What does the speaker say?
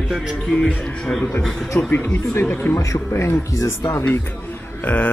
Fryteczki, do tego keczupik i tutaj taki masiupeńki zestawik.